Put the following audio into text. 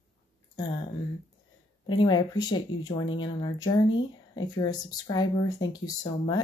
But anyway, I appreciate you joining in on our journey. If you're a subscriber, thank you so much.